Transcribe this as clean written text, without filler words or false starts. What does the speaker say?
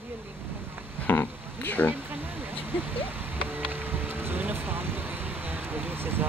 Schön. So eine Form.